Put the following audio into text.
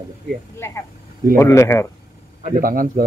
Iya. Di leher. Oh, di leher. Di tangan segala.